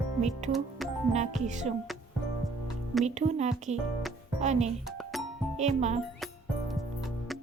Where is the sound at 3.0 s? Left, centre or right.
Right.